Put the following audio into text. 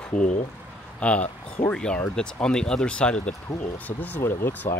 Pool courtyard that's on the other side of the pool. So this is what it looks like.